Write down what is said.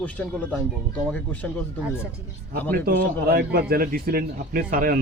Question করলে তো আমি বলবো, তোমাকে কোশ্চেন করছে তুমি বলো। আচ্ছা ঠিক আছে। আপনি তো আর একবার জেলে দিছিলেন, আপনি সারে।